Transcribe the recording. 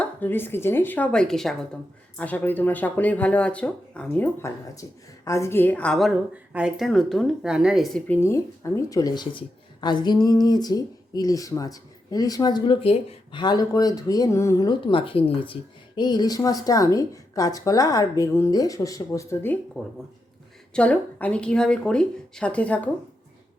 রুবিস কিচেনে সবাইকে স্বাগতম। আশা করি তোমরা সকলেই ভালো আছো, আমিও ভালো আছি। আজকে আবারও আরেকটা নতুন রান্নার রেসিপি নিয়ে আমি চলে এসেছি। আজকে নিয়ে নিয়েছি ইলিশ মাছ। ইলিশ মাছগুলোকে ভালো করে ধুয়ে নুন হলুদ মাখিয়ে নিয়েছি। এই ইলিশ মাছটা আমি কাঁচকলা আর বেগুন দিয়ে সর্ষে পোস্ত দিয়ে করব। চলো আমি কিভাবে করি সাথে থাকো।